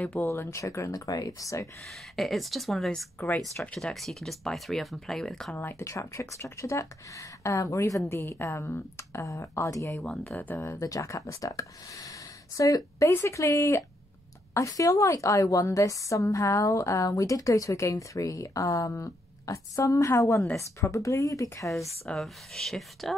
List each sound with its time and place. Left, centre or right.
0.0 s speech: left
0.3 s a woman's voice: left
1.9 s speech: centre
5.6 s a woman's voice: left
5.9 s a woman's voice: left
8.0 s a woman's voice: left
10.9 s a woman's voice: left
14.5 s a woman's voice: left
22.0 s speech: centre